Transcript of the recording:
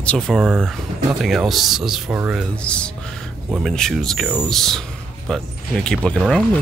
So far, nothing else as far as women's shoes goes, but I'm gonna keep looking around.